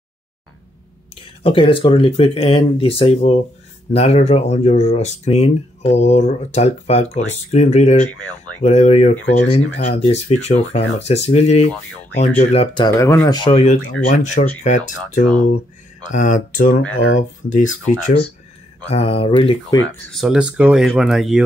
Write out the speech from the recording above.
Okay, let's go really quick and disable narrator on your screen or TalkBack or screen reader, whatever you're calling this feature from accessibility on your laptop. I'm gonna show you one shortcut to turn off this feature really quick. So let's go and gonna use.